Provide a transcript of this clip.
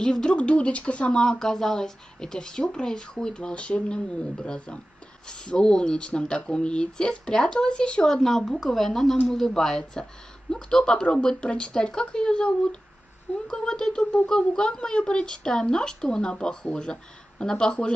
Или вдруг дудочка сама оказалась. Это все происходит волшебным образом. В солнечном таком яйце спряталась еще одна буква, и она нам улыбается. Ну, кто попробует прочитать, как ее зовут? Ну-ка, вот эту буковку, как мы ее прочитаем? На что она похожа? Она похожа.